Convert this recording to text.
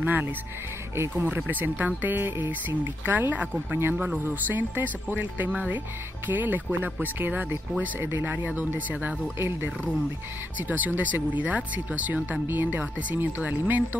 Como representante sindical, acompañando a los docentes por el tema de que la escuela pues queda después del área donde se ha dado el derrumbe. Situación de seguridad, situación también de abastecimiento de alimentos.